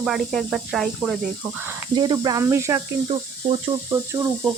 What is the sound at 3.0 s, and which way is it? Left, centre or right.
Speech, right.